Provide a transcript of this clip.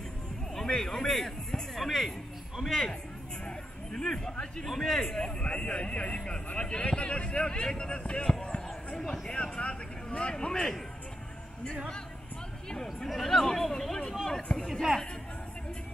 Ao meio, ao meio, ao meio, ao meio. Ao meio. Aí, cara. A direita desceu, a direita desceu. Quem atrás aqui do lado? Ao meio. Se quiser.